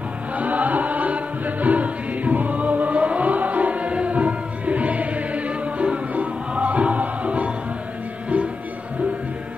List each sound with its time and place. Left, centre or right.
0.3 s chant: right